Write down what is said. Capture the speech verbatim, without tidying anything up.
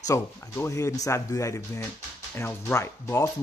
So I go ahead and decide to do that event, and I was right. Boston.